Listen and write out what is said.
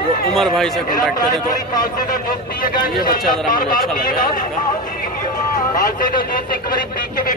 वो उमर भाई से कांटेक्ट करें तो ये बच्चा ज़रा मुझे अच्छा लगा है इसका।